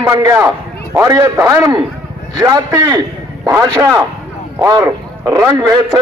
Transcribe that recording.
बन गया। और ये धर्म, जाति, भाषा और रंग भेद से।